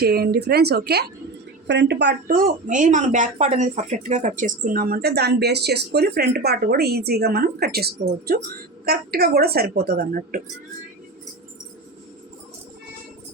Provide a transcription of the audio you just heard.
చేయండి friends. Okay, front part main మనం back part అనేది పర్ఫెక్ట్గా కట్ చేసుకున్నామంటే దాన్ని బేస్ చేసుకొని ఫ్రంట్ పార్ట్ కూడా ఈజీగా మనం కట్ చేసుకోవచ్చు, కరెక్ట్గా కూడా సరిపోతుంది అన్నట్టు.